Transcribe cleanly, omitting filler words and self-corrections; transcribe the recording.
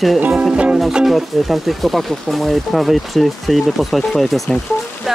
Zapytałem na przykład tamtych chłopaków po mojej prawej, czy chcieliby posłuchać twoje piosenki.